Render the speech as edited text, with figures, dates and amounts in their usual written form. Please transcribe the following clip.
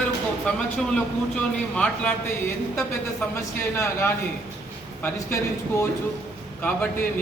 సమక్షంలో కూర్చొని మాట్లాడితే ఎంత పెద్ద సమస్య అయినా కానీ పరిష్కరించుకోవచ్చు. కాబట్టి.